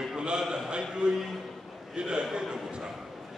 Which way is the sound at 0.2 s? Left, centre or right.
Right.